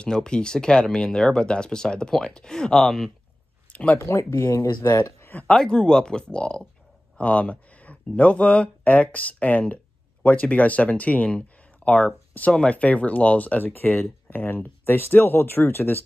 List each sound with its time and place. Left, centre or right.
0.0 s speech: centre
3.7 s speech: left
4.0 s speech: left
5.6 s speech: centre
11.4 s a sound: left
12.5 s speech: left